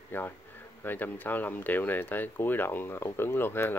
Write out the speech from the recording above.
Rồi 265 triệu này tới cuối đoạn ổ cứng luôn ha.